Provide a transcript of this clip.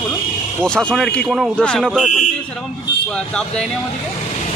প্রশাসনের কি কোনো উদাসীনতা? সেরকম কিছু চাপ দেয়নি আমাদেরকে।